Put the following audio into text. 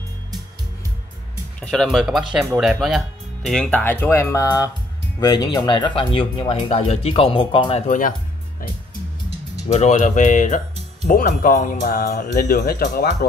Sau đây mời các bác xem đồ đẹp đó nha. Thì hiện tại chỗ em về những dòng này rất là nhiều, nhưng mà hiện tại giờ chỉ còn một con này thôi nha. Đấy. Vừa rồi là về rất 4-5 con nhưng mà lên đường hết cho các bác rồi.